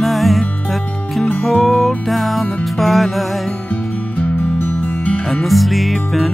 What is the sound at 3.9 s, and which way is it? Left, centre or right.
Music, left.